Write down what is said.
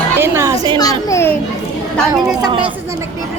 Sina, sina. Dami na isang beses na nagpiprint.